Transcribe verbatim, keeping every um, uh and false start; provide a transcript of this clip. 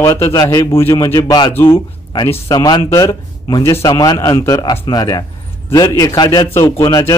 नावातच आहे, भुज म्हणजे बाजू आणि समांतर म्हणजे समान अंतर असणाऱ्या. जर एखाद्या चौकोनाच्या.